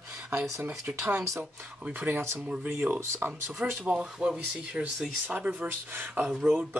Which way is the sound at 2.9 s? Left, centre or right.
Right.